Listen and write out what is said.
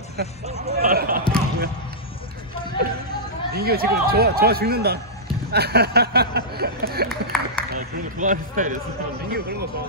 뭐야? 민규 지금 좋아 죽는다. 아, 그런 거 좋아하는 스타일이었어. 민규 그런 거 좋아.